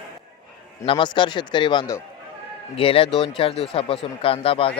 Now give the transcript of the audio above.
नमस्कार शेतकरी बांधव, गेल्या 2-4 दिवसापासून कांदा बाजार.